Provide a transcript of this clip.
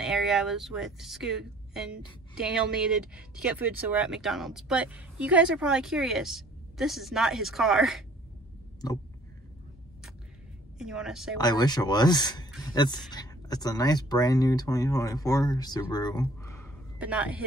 Area I was with Skoog, and Daniel needed to get food, so we're at McDonald's. But you guys are probably curious. This is not his car. Nope. And you want to say why? I wish it was. It's a nice brand new 2024 Subaru. But not his.